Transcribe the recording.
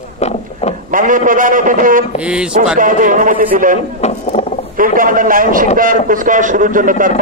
মাননীয় প্রধান অতিথি কুচকাওয়াজের অনুমতি দিলেন। ফিল্ড কমান্ডার নাইম শিকদার কুচকাওয়াজ শুরুর জন্য তার।